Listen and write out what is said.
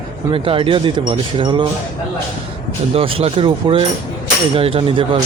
আমি একটা আইডিয়া দিতে পারি, সেটা হলো 10 লাখের উপরে এই গাড়িটা নিতে পারবে।